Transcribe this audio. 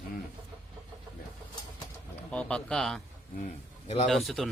ఒక పక్క ఇలా దంచుతున్నారు.